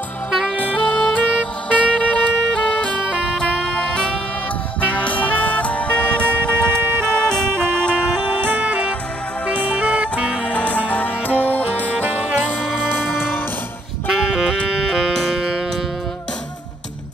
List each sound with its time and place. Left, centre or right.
0.8 s music: left
4.8 s music: left
8.5 s music: right
9.5 s music: left
11.9 s music: right
12.4 s music: left
14.0 s music: centre